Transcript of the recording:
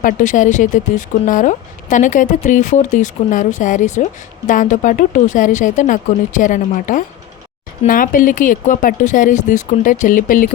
పట్టు శారీస్ అయితే తీసుకున్నారు. తనకైతే 3-4 తీసుకున్నారు శారీస్. దాంతోపాటు 2 శారీస్ అయితే నాకు కొనిచ్చారనమాట. నా పెళ్ళికి ఎక్కువ పట్టు శారీస్ తీసుకుంటే చెల్లి పెళ్ళికి.